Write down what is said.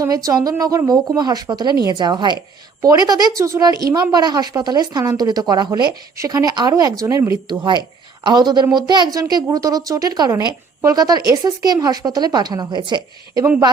প্রথমে চন্দননগর মহকুমা হাসপাতালে নিয়ে যাওয়া হয়। পরে তাদের চুঁচুড়ার ইমামবাড়া হাসপাতালে স্থানান্তরিত করা হলে সেখানে আরও একজনের মৃত্যু হয়। আহতদের মধ্যে একজনকে গুরুতর চোটের কারণে কলকাতার এসএসকেএম হাসপাতালে পাঠানো হয়েছে এবং।